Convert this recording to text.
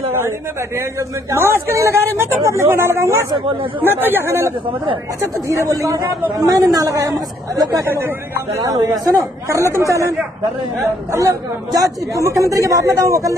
गाड़ी में बैठे हैं। मास्क नहीं लगा रहे, मैं तो पब्लिक में ना लगाऊंगा, मैं तो यहाँ ना लगा। अच्छा तो धीरे बोल रही हूँ, मैंने ना लगाया मास्क, लोग क्या करोगे? सुनो, कर लो तुम चालान कर लो, जा मुख्यमंत्री के बाप में वो कर।